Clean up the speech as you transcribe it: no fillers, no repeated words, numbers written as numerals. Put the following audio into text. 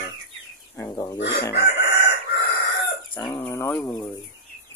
Ăn còn vô thức ăn. Sẵn nói mọi người.